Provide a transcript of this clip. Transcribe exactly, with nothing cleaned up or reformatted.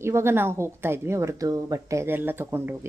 ಇವಾಗ ನಾವು ಹೋಗ್ತಾ ಇದ್ವಿ ಅವರದ್ದು ಬಟ್ಟೆ ಅದೆಲ್ಲ ತಗೊಂಡೋಗಿ.